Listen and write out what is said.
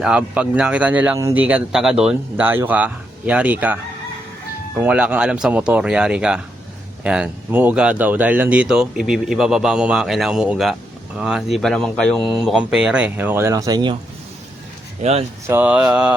Pag nakita nilang hindi ka taga doon, dayo ka, yari ka. Kung wala kang alam sa motor, yari ka. Ayan, umuuga daw. Dahil lang dito, ibababa mo makina, umuuga. Di ba naman kayong mukhang pera eh. Ewan ko na lang sa inyo. Ayun, so.